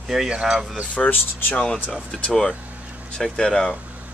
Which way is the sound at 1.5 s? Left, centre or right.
Centre.